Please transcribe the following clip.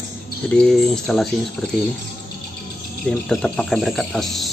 Jadi instalasinya seperti ini. Dia tetap pakai bracket.